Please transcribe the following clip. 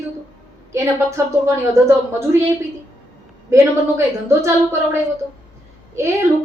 હતું કે એને પથ્થર તોડવાની અધધ મજૂરી આપી હતી, બે નંબરનો કઈ ધંધો ચાલુ કરાવડાવ્યો હતો? એ.